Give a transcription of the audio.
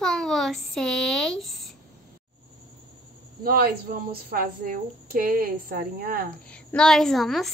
Com vocês? Nós vamos fazer o quê, Sarinha? Nós vamos